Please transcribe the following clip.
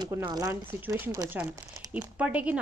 అనుకున్నా, అలాంటి సిచ్యువేషన్కి వచ్చాను. ఇప్పటికీ.